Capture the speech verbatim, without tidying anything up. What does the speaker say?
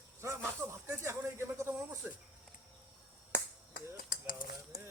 মাত্র ভাত খাইছি, এখন এই গেমের কথা মনে পড়ছে।